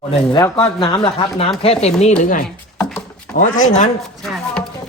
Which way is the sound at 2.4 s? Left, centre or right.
Centre.